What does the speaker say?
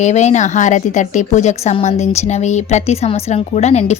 ఏవైనా హారతి తట్టి పూజకు సంబంధించినవి ప్రతి సంవత్సరం కూడా నేను.